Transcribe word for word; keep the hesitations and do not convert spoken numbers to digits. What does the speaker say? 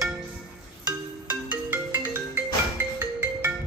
(no speech)